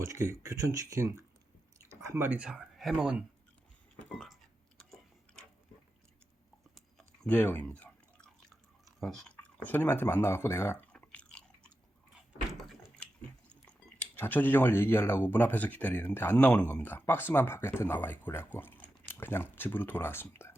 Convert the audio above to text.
어저께 교촌치킨 한 마리 해먹은 내용입니다. 손님한테 만나갖고 내가 자초지종을 얘기하려고 문 앞에서 기다리는데 안 나오는 겁니다. 박스만 바깥에 나와 있고 그래갖고 그냥 집으로 돌아왔습니다.